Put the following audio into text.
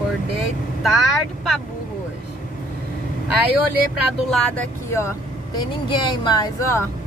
Acordei tarde pra burro hoje. Aí eu olhei pra do lado aqui, ó. Tem ninguém mais, ó.